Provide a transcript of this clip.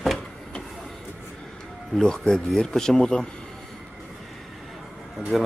Легкая дверь почему-то.